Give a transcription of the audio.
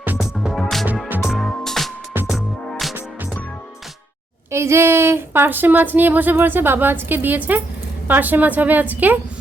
এই যে পার্শে মাছ নিয়ে বসে পড়েছে, বাবা আজকে দিয়েছে, পার্শে মাছ হবে আজকে।